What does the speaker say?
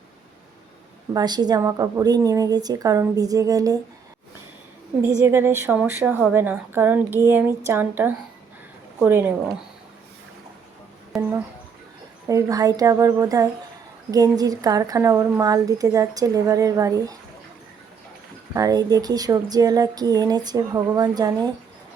বাসি জামা কাপড়েই নেমে গেছি, কারণ ভিজে গেলে সমস্যা হবে না, কারণ গিয়ে আমি চানটা করে নেব। জন্য ওই ভাইটা আবার বোধহয় গেঞ্জির কারখানা, ওর মাল দিতে যাচ্ছে লেবারের বাড়ি। আর এই দেখি সবজিওয়ালা কি এনেছে ভগবান জানে।